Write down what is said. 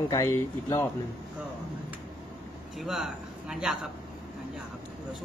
ไกลอีกรอบหนึ่ง ก็ ถือว่างานยากครับ งานยากครับคู่ต่อสู้